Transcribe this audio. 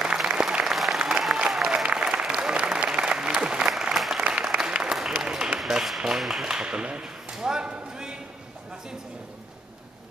Best point of the match. 1-3, Masinski.